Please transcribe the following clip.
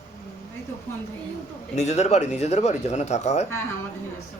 এই তো ফোন থেকে। নিজেদের বাড়ি যেখানে থাকা হয়? হ্যাঁ, আমাদের নিজস্ব।